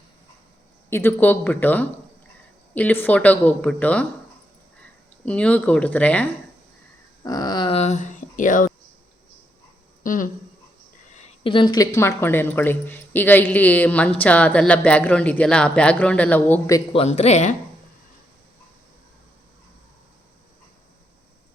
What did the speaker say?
ಇದಕ್ಕೆ ಹೋಗ್ಬಿಟ್ಟು ಇಲ್ಲಿ ಫೋಟೋಗೆ ಹೋಗ್ಬಿಟ್ಟು ನ್ಯೂಗೆ ಹೊಡೆದ್ರೆ ಯಾವ ಇದನ್ನು ಕ್ಲಿಕ್ ಮಾಡಿಕೊಂಡೆ ಅಂದ್ಕೊಳ್ಳಿ. ಈಗ ಇಲ್ಲಿ ಮಂಚ ಅದೆಲ್ಲ ಬ್ಯಾಕ್ಗ್ರೌಂಡ್ ಇದೆಯಲ್ಲ, ಆ ಬ್ಯಾಕ್ಗ್ರೌಂಡೆಲ್ಲ ಹೋಗಬೇಕು ಅಂದರೆ.